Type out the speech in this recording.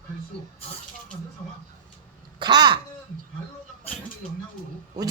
갈수록 악화하는 상황. 가! 발로 강등의 영향으로.